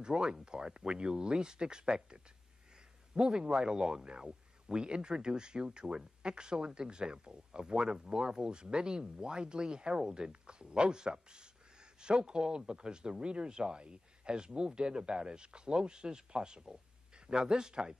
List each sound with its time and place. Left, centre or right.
0.0 s speech: right
3.2 s speech: right